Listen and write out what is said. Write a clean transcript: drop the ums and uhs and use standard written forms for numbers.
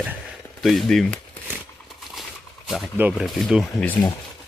Той дим. Так, добре, піду, візьму.